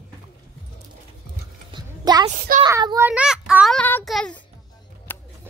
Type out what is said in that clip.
That's not, we're not all because.